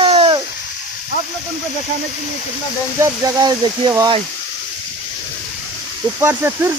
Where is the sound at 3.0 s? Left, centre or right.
Centre.